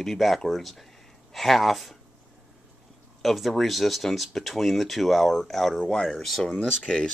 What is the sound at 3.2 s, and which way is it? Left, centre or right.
Speech, centre.